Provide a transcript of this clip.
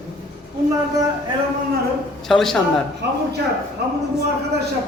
Bunlar da elemanlarım. Çalışanlar. Hamurkar. Hamuru bu arkadaş yapıyor.